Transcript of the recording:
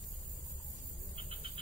(no speech)